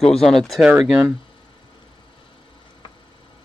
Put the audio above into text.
Goes on a tear again.